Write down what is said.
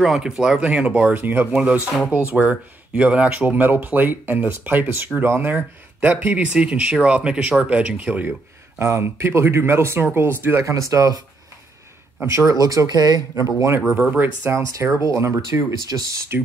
Drone can fly over the handlebars and you have one of those snorkels where you have an actual metal plate and this pipe is screwed on there. That PVC can shear off, make a sharp edge, and kill you. People who do metal snorkels do that kind of stuff. I'm sure it looks okay. Number one, it reverberates, sounds terrible. And number two, it's just stupid.